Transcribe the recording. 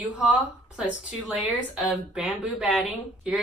U-Haul plus 2 layers of bamboo batting. Here